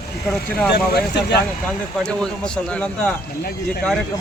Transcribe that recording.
ఇక్కడ వచ్చిన మా వైఎస్ఆర్ కాంగ్రెస్ పార్టీ కుటుంబ సభ్యులంతా ఈ కార్యక్రమం.